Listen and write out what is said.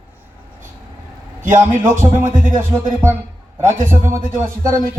की आम्ही लोकसभेमध्ये जरी असलो तरी पण राज्यसभेमध्ये जेव्हा सीताराम.